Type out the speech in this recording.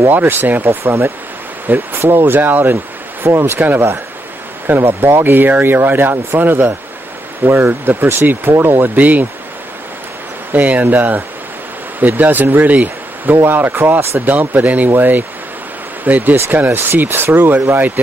Water sample from it. It flows out and forms kind of a boggy area right out in front of the where the perceived portal would be, and it doesn't really go out across the dump in any way. It just kind of seeps through it right there.